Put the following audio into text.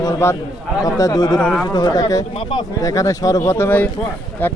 মঙ্গলবার সপ্তাহে 2 দিন অনুষ্ঠিত হয়ে থাকে। এখানে সর্বপ্রথমেই এক।